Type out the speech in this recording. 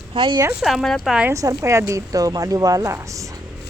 Ayan, sama na tayo. Sarap kaya dito, maliwalas.